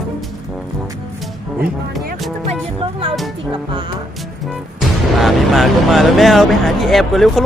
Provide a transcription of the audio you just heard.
อุ๊ย ตอนนี้เขาจะมายึดโลกเราจริงๆเหรอป๊า มาไม่มาก็มาแล้วแม่เราไปหาที่แอบก่อนเร็วเขา